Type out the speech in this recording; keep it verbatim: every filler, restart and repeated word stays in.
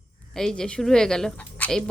এই যে শুরু হয়ে গেল। এই।